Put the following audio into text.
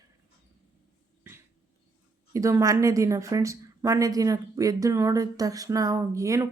ಇದು ಮಾರನೇ ದಿನ ಫ್ರೆಂಡ್ಸ್. ಮಾರನೇ ದಿನ ಎದ್ದು ನೋಡಿದ ತಕ್ಷಣ ಏನು.